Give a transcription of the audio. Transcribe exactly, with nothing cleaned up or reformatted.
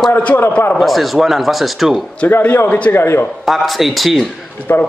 Kwero cura apar boro. Verses one and verses two. Ciga aryo ki ciga aryo. Acts eighteen. Tic pa.